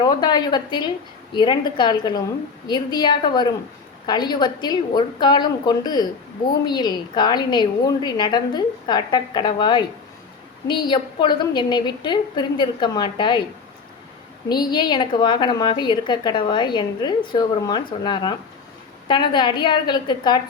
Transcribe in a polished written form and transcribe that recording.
திரேதாயுகத்தில் இரண்டு கால்களும், இறுதியாக வரும் கலியுகத்தில் ஒரு காலும் கொண்டு பூமியில் காலினை ஊன்றி நடந்து காட்டக்கடவாய். நீ எப்பொழுதும் என்னை விட்டு பிரிந்திருக்க மாட்டாய். நீயே எனக்கு வாகனமாக இருக்க கடவாய் என்று சிவபெருமான் சொன்னாராம். தனது அடியார்களுக்கு காட்சி.